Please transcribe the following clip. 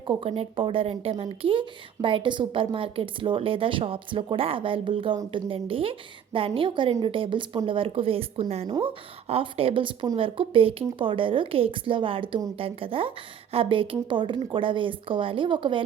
Coconut powder అంటే మనకి బయట సూపర్ మార్కెట్స్లో లేదా షాప్స్లో కూడా అవైలబుల్గా ఉంటుందండి. దాన్ని ఒక 2 టేబుల్ స్పూన్ల వరకు వేసుకున్నాను. Half table spoon వరకు బేకింగ్ పౌడర్ కేక్స్లో వాడుతూ ఉంటాం కదా, ఆ బేకింగ్ పౌడర్ని కూడా వేసుకోవాలి. ఒకవేళ